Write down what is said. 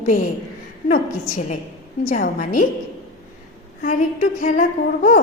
পেয়ে। নক্কি ছেলে, যাও মানিক। আর একটু খেলা করব?